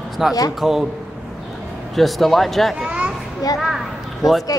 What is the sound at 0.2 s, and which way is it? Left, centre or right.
Speech, centre.